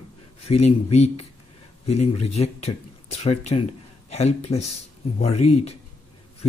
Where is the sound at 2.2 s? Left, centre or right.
Left.